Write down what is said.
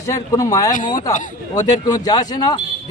কোনো মায়া মমতা ওদের কোনো যা আসে না।